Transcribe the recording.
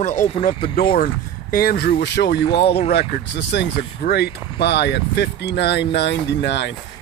To open up the door and Andrew will show you all the records. This thing's a great buy at $59.99.